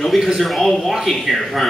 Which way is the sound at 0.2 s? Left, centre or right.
Centre.